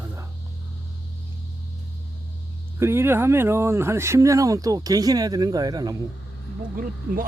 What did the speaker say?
그래, 이래 하면은 한 10년 하면 또 갱신해야 되는 거 아니라, 나무. 뭐,